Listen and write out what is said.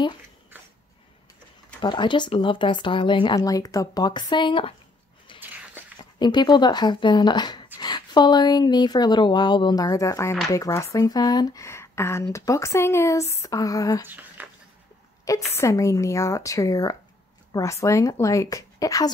But I just love their styling and like the boxing. I think people that have been following me for a little while will know that I am a big wrestling fan, and boxing is, it's semi-near to wrestling. Like, it has